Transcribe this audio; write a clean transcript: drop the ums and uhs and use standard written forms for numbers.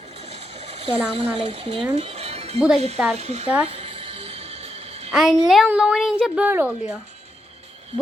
Selamun aleyküm. Bu da gitti arkadaşlar. Yani Leon'la oynayınca böyle oluyor.